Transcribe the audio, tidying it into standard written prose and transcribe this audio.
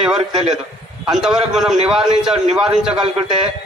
ఎవరికి తెలియదు. అంతవరకు మనం నివారించగలిగితే.